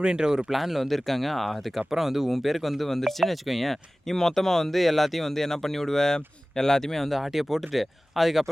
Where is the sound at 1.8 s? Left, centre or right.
Centre.